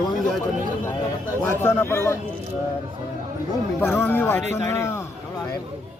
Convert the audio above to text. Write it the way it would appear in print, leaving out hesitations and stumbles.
परवानगी आहे का नाही? वाचा ना परवानगी. परवानगी वाचा ना.